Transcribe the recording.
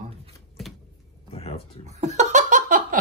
I have to.